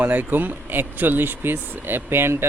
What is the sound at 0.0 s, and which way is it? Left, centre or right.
Speech, right.